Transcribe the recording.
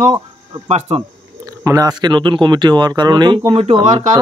Person. মানে আজকে নতুন কমিটি হওয়ার কারণে, নতুন কমিটি হওয়ার কারণে।